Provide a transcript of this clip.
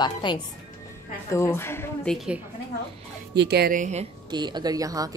Thanks. तो देखिए ये कह रहे हैं कि अगर यहाँ के